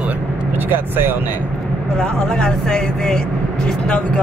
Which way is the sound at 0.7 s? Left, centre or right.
Right.